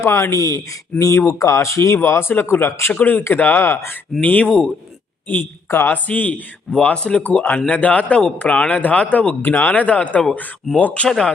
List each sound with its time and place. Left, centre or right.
0.0 s speech: left
1.4 s speech: left
2.0 s speech: left
2.9 s speech: left
3.6 s speech: left
4.2 s speech: left
4.4 s speech: centre
5.3 s speech: left
5.9 s speech: left
6.8 s speech: centre
7.2 s speech: left
9.4 s speech: left
10.7 s speech: centre